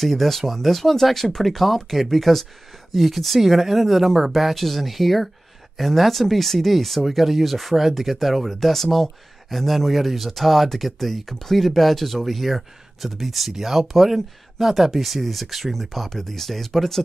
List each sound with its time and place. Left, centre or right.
0.0 s speech: centre